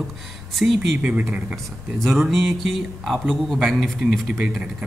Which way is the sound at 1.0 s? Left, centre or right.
Centre.